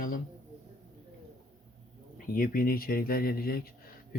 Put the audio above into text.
Yepyeni içerikler gelecek.